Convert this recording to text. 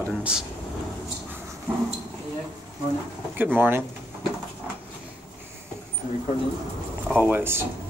Gardens. Yeah, morning. Good morning. Recording? Always.